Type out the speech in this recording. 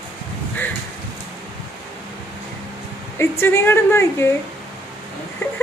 ഇച്ചു, നീ ഇങ്ങോട്ട് നോക്കിയേ.